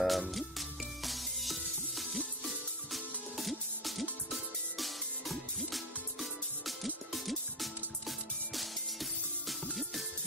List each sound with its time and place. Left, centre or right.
0.0 s music: centre